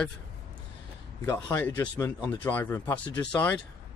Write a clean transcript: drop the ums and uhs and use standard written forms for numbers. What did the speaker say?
You've got height adjustment on the driver and passenger side.